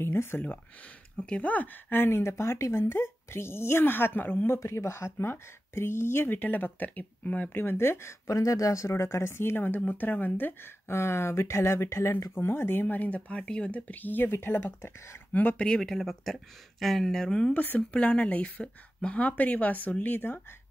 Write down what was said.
அப்படின்னு சொல்லுவாள். ஓகேவா? அண்ட் இந்த பாட்டி வந்து பெரிய மகாத்மா, ரொம்ப பெரிய மகாத்மா, பெரிய விட்டல பக்தர். எப்படி வந்து புரந்தரதாசரோட கடைசியில் வந்து முத்திரை வந்து விட்டல விட்டலன்னு இருக்குமோ அதே மாதிரி இந்த பாட்டி வந்து பெரிய விட்டல பக்தர், ரொம்ப பெரிய விட்டல பக்தர். அண்ட் ரொம்ப சிம்பிளான லைஃபு. மகாபெரிவா சொல்லி தான்.